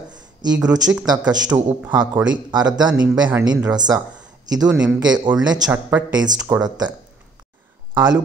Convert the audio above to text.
ಈಗ ರುಚಿಗೆ ತಕ್ಕಷ್ಟು ಉಪ್ಪು ಹಾಕ್ಕೊಳ್ಳಿ. ಅರ್ಧ ನಿಂಬೆಹಣ್ಣಿನ ರಸ, ಇದು ನಿಮಗೆ ಒಳ್ಳೆ ಚಟ್ಪಟ್ ಟೇಸ್ಟ್ ಕೊಡುತ್ತೆ. ಆಲೂ.